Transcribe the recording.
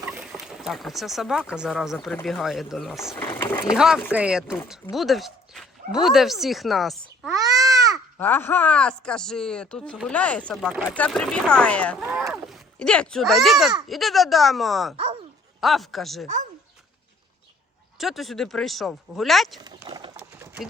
Так, оця собака зараза прибігає до нас. І гавкає тут. Буде всіх нас. Ага, скажи, тут гуляє собака, а ця прибігає. Іди отсюда, іди додому. Ав, кажи. Чого ти сюди прийшов? Гулять?